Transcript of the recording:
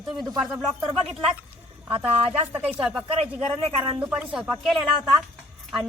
तुम्ही दुपारचा ब्लॉग तर बघितलाच. आता जास्त काही स्वयंपाक करायची गरज नाही, कारण दुपारी स्वयंपाक केलेला होता. आणि.